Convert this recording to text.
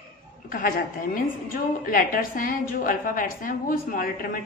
कहा जाता है। मीन्स जो लेटर्स हैं, जो अल्फ़ाबेट्स हैं, वो स्मॉल लेटर में।